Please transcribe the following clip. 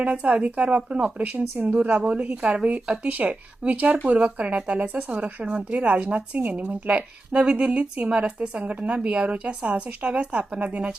करण्याचा अधिकार वापरून ऑपरेशन सिंदूर राबवलं. ही कारवाई अतिशय विचारपूर्वक करण्यात आल्याचं संरक्षण मंत्री राजनाथ सिंग यांनी म्हटलंय. नवी दिल्लीत सीमा रस्ते संघटना बीआरओच्या 66व्या स्थापना दिनाच्या.